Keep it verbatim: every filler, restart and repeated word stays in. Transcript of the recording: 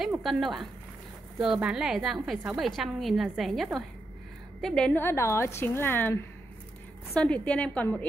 Một cân đâu ạ. Giờ bán lẻ ra cũng phải sáu bảy trăm nghìn là rẻ nhất rồi. Tiếp đến nữa đó chính là Sơn Thủy Tiên, em còn một ít.